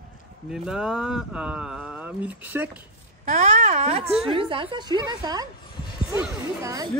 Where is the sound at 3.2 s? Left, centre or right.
Right.